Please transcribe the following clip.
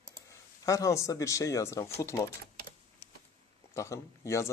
Hər hansısa bir şey yazıram. Footnote. Baxın, yazan.